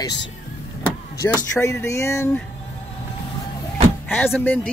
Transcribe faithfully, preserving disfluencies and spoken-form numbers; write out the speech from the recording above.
Just traded in. Hasn't been